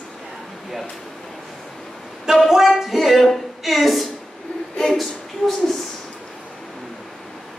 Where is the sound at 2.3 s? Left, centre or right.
Centre.